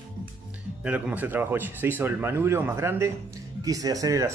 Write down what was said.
Mirá cómo se trabajó, se hizo el manubrio más grande. Quise hacer el